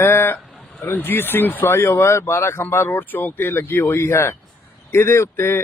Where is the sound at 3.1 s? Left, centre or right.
Left.